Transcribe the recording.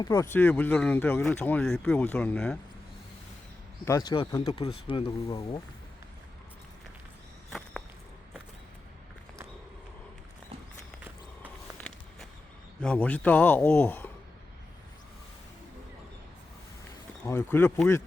없이 물들었는데 여기는 정말 예쁘게 물들었네. 날씨가 변덕부렸음에도 불구하고. 야, 멋있다. 오. 아, 근래 보기.